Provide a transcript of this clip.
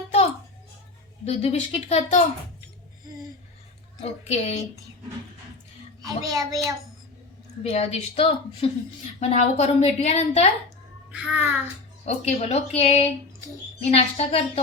खातो? दूध बिस्किट खातो? ओके. बिया दिसतो. मग न्हाऊ करून भेटूया नंतर. हा. ओके बोल. ओके, मी नाश्ता करतो.